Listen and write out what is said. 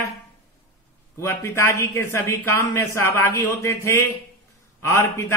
वह पिताजी के सभी काम में सहभागी होते थे और पिता।